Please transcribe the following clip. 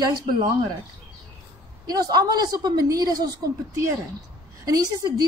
Jy's belangrik. En ons almal is op 'n manier is ons kompeterend. En Jesus het die